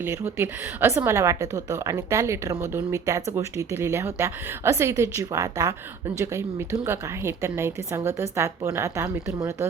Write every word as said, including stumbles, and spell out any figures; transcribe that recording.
Clear होतील असं मला वाटत होतं आणि त्या लेटरमधून मी त्याच गोष्टी इथे लिहिल्या होत्या, असं इथे जीवा आता जे काही मिथुन काका आहेत त्यांना इथे सांगत असतात. पण आता मिथुन म्हणत.